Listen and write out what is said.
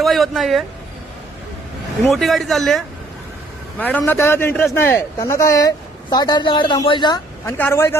कारवाई होत नाहीये. ही मोठी गाडी चालली आहे. मॅडमना त्याच्यात इंटरेस्ट नाही. त्यांना काय आहे, 6 टायरच्या गाड्या थांबवायच्या आणि कारवाई.